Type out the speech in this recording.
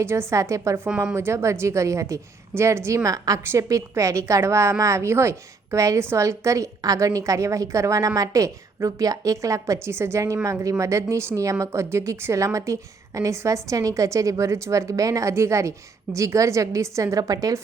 સાથે પરફોર્મા મુજબ અરજી કરી હતી. જે અરજીમાં આક્ષેપિત ક્વેરી કાઢવામાં આવી હોય, ક્વેરી સોલ્વ કરી આગળની કાર્યવાહી કરવાના માટે રૂપિયા 1,25,000ની માંગણી મદદનીશ નિયામક ઔદ્યોગિક સલામતી અને સ્વાસ્થ્યની કચેરી ભરૂચ વર્ગ 2ના અધિકારી જીગર જગદીશચંદ્ર પટેલ.